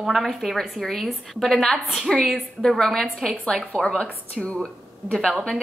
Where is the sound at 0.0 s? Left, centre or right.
Centre.